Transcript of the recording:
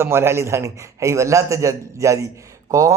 മുതലാളി ഇതാണ്. ഈ വല്ലാത്ത ജാതി.